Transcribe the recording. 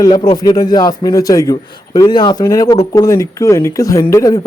എല്ലാ പ്രോഫിറ്റ് കിട്ടുന്നത് ജാസ്മിൻ വെച്ചായിരിക്കും. അപ്പോൾ ഇവർ ജാസ്മിനെ കൊടുക്കുള്ളൂ എനിക്ക് എന്റെ ഒരു അഭിപ്രായം.